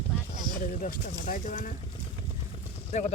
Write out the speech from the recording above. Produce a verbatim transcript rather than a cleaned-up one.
তারপরে যে দশটা ফাটাইতে পারে না।